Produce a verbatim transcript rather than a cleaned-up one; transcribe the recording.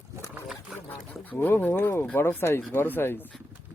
ও হো, বড় সাইজ, বড় সাইজ।